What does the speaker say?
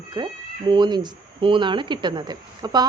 നമുക്ക് 3 ഇഞ്ച് 3 കിട്ടുന്നത്. അപ്പോൾ ആ